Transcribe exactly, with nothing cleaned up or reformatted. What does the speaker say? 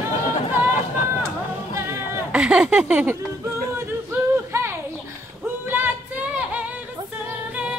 Où la terre serait.